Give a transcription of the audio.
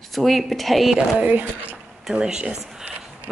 Sweet potato. Delicious.